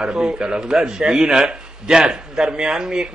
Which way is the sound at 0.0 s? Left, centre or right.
Centre.